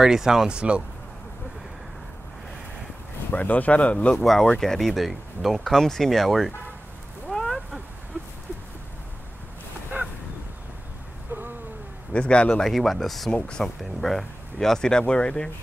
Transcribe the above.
Already sounds slow. Bro, don't try to look where I work at either. Don't come see me at work. What? This guy look like he about to smoke something, bruh. You all see that boy right there?